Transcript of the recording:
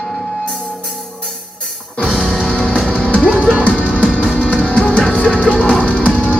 What's up? Move that shit, come on!